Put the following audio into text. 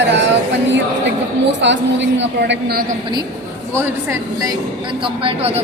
Paneer, like the most fast-moving product in our company, because it is said like when compared to other.